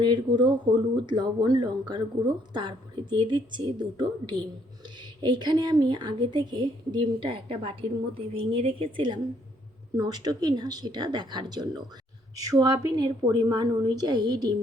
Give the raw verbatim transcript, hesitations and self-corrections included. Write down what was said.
গুঁড়ো, হলুদ, লবণ, লঙ্কার গুঁড়ো, তারপরে দিয়ে দিচ্ছি দুটো ডিম। এইখানে আমি আগে থেকে ডিমটা একটা বাটির মধ্যে ভেঙে রেখেছিলাম নষ্ট কি না সেটা দেখার জন্য। সোয়াবিনের পরিমাণ অনুযায়ী ডিম।